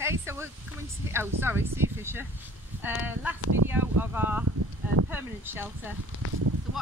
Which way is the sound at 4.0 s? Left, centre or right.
Centre.